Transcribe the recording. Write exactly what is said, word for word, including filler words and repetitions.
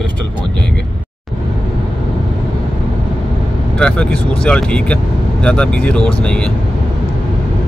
Bristol पहुंच जाएंगे। Traffic की सूरत हाल ठीक है, ज़्यादा बिजी रोड्स नहीं है।